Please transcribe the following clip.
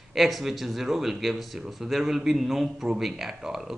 X which is 0 will give 0. So there will be no probing at all.